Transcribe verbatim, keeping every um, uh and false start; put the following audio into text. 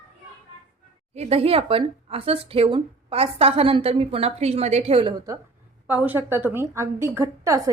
हे दही आपण असंच ठेवून पाच तासानंतर मी पुन्हा फ्रीजमध्ये ठेवलं होतं. पाहू शकता तुम्ही, अगदी घट्ट असं.